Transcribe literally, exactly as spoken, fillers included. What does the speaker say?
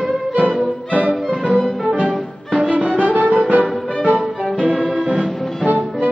(no speech)